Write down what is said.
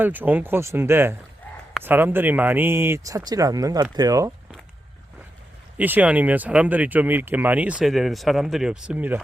좋은 코스인데 사람들이 많이 찾질 않는 것 같아요. 이 시간이면 사람들이 좀 이렇게 많이 있어야 되는데 사람들이 없습니다.